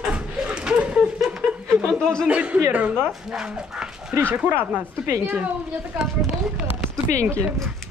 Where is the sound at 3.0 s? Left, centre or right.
Right.